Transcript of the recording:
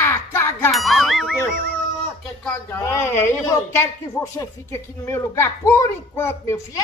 Cagar, Ah, quer cagar. É, eu quero que você fique aqui no meu lugar por enquanto, meu filho.